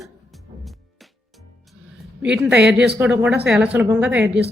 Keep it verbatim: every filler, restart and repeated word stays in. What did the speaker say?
వీటిని తయారు చేసుకోవడం కూడా చాలా సులభంగా తయారు చేసుకో.